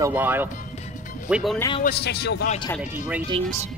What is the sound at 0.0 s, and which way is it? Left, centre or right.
Speech, centre.